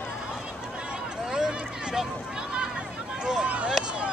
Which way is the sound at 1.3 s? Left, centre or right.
Centre.